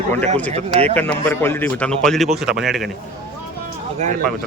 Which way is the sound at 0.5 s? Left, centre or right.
Right.